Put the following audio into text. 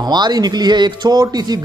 हमारी निकली है एक छोटी सी।